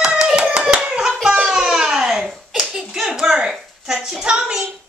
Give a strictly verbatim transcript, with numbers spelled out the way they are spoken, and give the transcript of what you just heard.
High five! Good work. Touch your tummy.